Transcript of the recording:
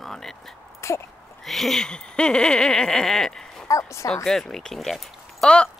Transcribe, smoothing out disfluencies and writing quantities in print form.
On it. Oh, Oh, good. We can get. Oh!